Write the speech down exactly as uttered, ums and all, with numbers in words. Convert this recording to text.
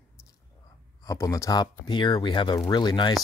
Up on the top here, we have a really nice